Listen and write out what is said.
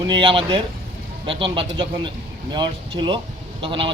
উনি আমাদের বেতন ভাতা যখন মেয়র ছিল তখন আমাদের।